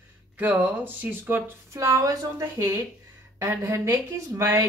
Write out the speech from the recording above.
girl. She's got flowers on the head and her neck is made.